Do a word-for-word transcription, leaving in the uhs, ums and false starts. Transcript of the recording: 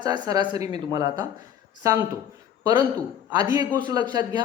सरासरी मी तुम्हाला आता सांगतो, परंतु आधी एक गोष्ट लक्षात घ्या.